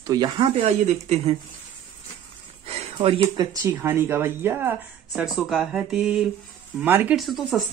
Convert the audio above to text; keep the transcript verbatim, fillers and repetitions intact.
तो यहाँ पे आइए देखते हैं। और ये कच्ची घानी का भैया सरसों का है तेल, मार्केट से तो सस्ता।